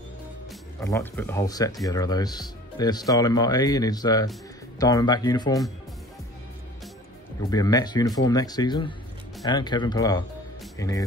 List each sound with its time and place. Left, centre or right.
0.7 s speech: centre
7.4 s speech: centre